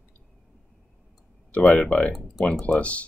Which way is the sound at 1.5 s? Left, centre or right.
Left.